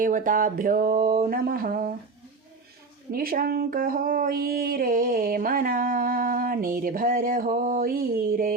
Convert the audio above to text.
देवताभ्यो नमः. निशंक होई रे मना, निर्भर होई रे.